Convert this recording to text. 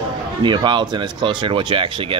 Neapolitan is closer to what you actually get.